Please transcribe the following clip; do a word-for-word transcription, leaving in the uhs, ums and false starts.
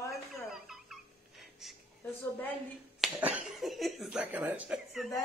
Eu sou beli. Sacanagem. Sou.